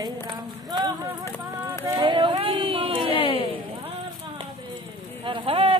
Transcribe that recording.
हर हर।